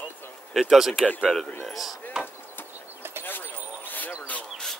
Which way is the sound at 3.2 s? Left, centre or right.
Left.